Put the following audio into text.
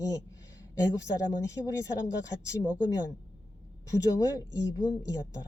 애굽 사람은 히브리 사람과 같이 먹으면 부정을 입음이었더라.